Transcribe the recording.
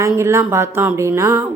ஆங்கிள்லாம் பார்த்தோம் அப்படின்னா.